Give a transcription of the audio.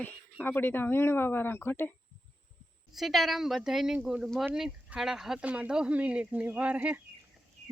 આપણી ત્યાં વીણવા વાળા ઘટે. Sitaram બધાયની good morning. 7:30માં 10 મિનિટની વાર હે.